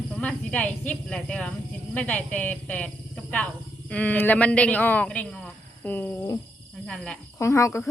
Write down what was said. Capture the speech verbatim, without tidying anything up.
ประมาณสิได้สิบแหละแต่ว่ามันสิไม่ได้แต่แปดกับเก้า อืมแล้วมันเด้งออก เด้งออก โอ้ มันสั่นแหละ ของเฮาก็